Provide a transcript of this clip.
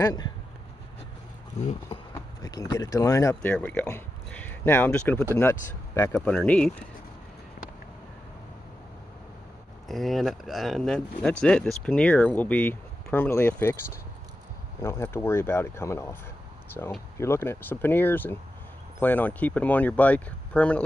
If I can get it to line up, there we go. Now I'm just going to put the nuts back up underneath, and then that's it. This pannier will be permanently affixed. I don't have to worry about it coming off. So if you're looking at some panniers and plan on keeping them on your bike permanently,